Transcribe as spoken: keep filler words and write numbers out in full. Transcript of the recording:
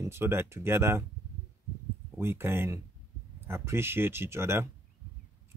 So that together we can appreciate each other.